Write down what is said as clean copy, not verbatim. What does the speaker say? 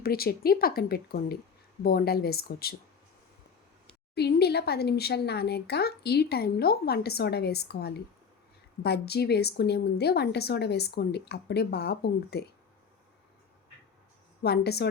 ఇప్పుడు ఈ చట్నీ పక్కన పెట్టుకోండి. బోండాలు వేసుకోవచ్చు. పిండి ఇలా 10 నిమిషాలు నానాక ఈ టైంలో వంట సోడా వేసుకోవాలి. బజ్జీ వేసుకునే ముందే వంట సోడా వేసుకోండి, అప్పుడే బాగా పొంగుతాయి. వంట సోడా.